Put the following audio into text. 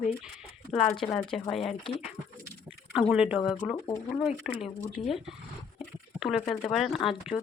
লালচে লালচে হয় আর কি আঙুলের ডগাগুলো, ওগুলো একটু লেবু দিয়ে তুলে ফেলতে পারেন। আর যদি